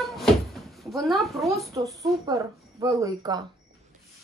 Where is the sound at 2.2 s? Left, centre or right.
Centre.